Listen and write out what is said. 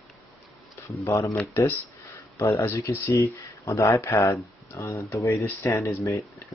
From the bottom like this. But as you can see on the iPad, the way this stand is made,